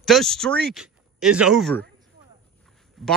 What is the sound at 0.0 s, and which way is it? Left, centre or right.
Speech, centre.